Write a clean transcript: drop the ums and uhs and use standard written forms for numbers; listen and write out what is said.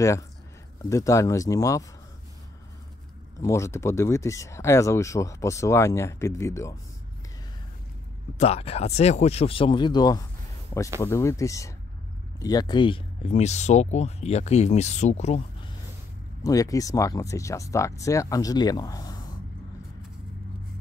Детально знімав. Можете подивитись, а я залишу посилання під відео. Так, а це я хочу в цьому відео ось подивитись, який вміст соку, який вміст цукру, ну, який смак на цей час. Так, це Анджелено.